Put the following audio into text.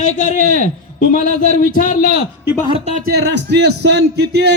Tiger आहे. तुम्हाला जर विचारलं की भारताचे राष्ट्रीय सण किती आहे?